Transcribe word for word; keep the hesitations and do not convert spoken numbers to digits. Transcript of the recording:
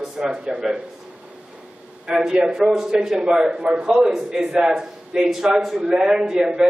Semantic embeddings. And the approach taken by my colleagues is that they try to learn the embeddings.